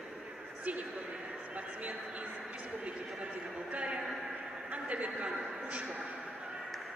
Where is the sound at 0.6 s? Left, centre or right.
Right.